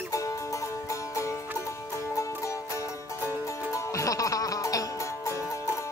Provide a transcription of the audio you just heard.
(no speech)